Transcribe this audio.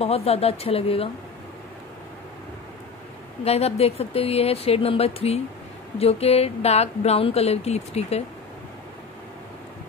बहुत ज़्यादा अच्छा लगेगा। गाइस आप देख सकते हो ये है शेड नंबर 3 जो कि dark brown colour की लिपस्टिक है।